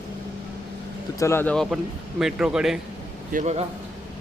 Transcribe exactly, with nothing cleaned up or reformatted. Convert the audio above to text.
तर चला, जाऊ आपण मेट्रोकडे. हे बघा.